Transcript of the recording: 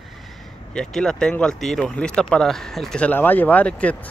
Y aquí la tengo al tiro, lista para el que se la va a llevar, el que